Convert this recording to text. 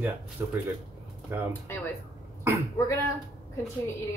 Yeah, still pretty good. Anyways, we're gonna continue eating.